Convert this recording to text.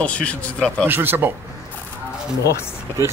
Salsicha desidratada. Deixa eu ver se é bom. Nossa.